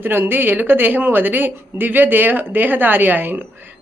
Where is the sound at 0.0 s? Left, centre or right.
Right.